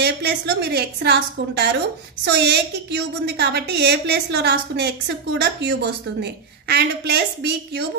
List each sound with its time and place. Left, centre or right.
0.0 s a woman's voice: right